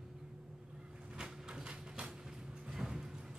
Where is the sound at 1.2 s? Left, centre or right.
Right.